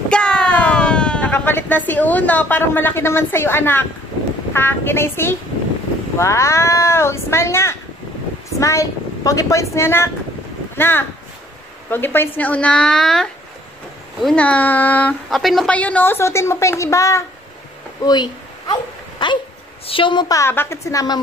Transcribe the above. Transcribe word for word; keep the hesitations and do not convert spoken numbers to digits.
Go! Nakapalit na si Uno. Parang malaki naman sa'yo, anak. Ha? Can I see? Wow! Smile nga! Smile! Pogi points nga, anak. Na! Pogi points nga, una. Una. Open mo pa yun, oh. Suotin mo pa yung iba. Uy. Ay! Ay! Show mo pa. Bakit sinama mo?